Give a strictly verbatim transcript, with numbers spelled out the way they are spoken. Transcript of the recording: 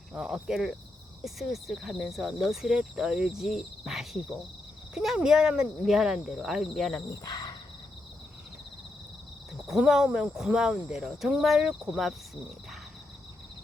어, 어깨를 으쓱으쓱 하면서 너스레 떨지 마시고 그냥 미안하면 미안한 대로, 아유 미안합니다. 고마우면 고마운 대로 정말 고맙습니다.